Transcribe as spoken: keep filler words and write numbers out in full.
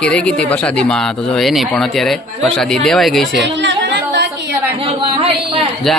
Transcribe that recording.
રહી ગઈ હતી પ્રસાદીમાં, તો જો એની પણ અત્યારે પ્રસાદી દેવાઈ ગઈ છે. જા.